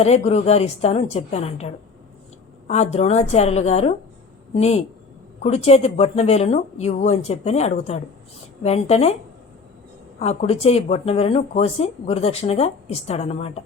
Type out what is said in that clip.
సరే గురువుగారు ఇస్తాను అని చెప్పానంటాడు. ఆ ద్రోణాచార్యులు గారు నీ కుడి చేతి బొటనవేలును ఇవ్వు అని చెప్పని అడుగుతాడు. వెంటనే ఆ కుడి చేయి బొటనవేలును కోసి గురుదక్షిణగా ఇస్తాడనమాట.